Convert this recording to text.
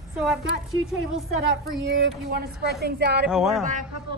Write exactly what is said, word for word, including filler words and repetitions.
So I've got two tables set up for you if you want to spread things out. If you want to Oh, wow. buy a couple.